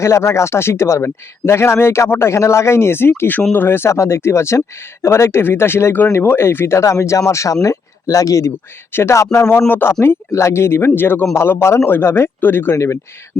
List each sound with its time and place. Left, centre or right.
0.0 s a man's voice: left
3.9 s a man's voice: left
8.9 s a man's voice: left
9.6 s a man's voice: left
12.7 s speech: left